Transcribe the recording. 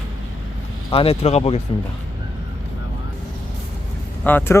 안에 들어가 보겠습니다. 아, 들어.